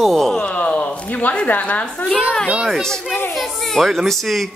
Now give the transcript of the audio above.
Oh, you wanted that, Madison? Yeah. Nice. Wait, let me see.